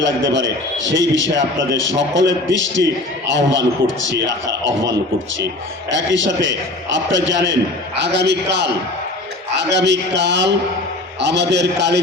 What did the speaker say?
লাগতে পারে, সেই বিষয়ে আপনাদের সকলের দৃষ্টি আহ্বান করছি, রাখার আহ্বান করছি। একই সাথে আপনারা জানেন, আগামীকাল আমাদের কালী।